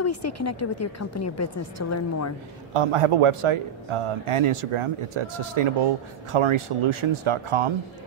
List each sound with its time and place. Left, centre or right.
0.0 s a woman's voice: left
2.7 s a man's voice: right